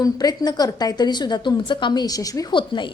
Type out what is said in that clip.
प्रयत्न करताय तरी सुद्धा तुमचं काम यशस्वी होत नाही.